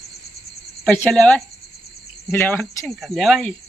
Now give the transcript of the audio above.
પૈસા લેવાય? લેવા જ છે ને તાર. લેવાય.